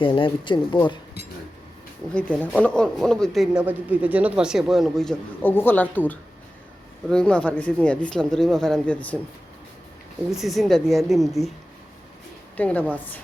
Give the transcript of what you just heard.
না, বুঝছো নি? বর। হইতে না। অনো বইতে না, বাজি বইতে, যেন তোমার সে বয়, অনো বই যাও। ওগু কলার তুর। রহিমা আফার গেছে নিয়া দিছিলাম, তো রহিমা আফার আন দিয়া দিছেন। এগু চিচিন্দা দিয়া ডিম দি। টেংরা মাছ।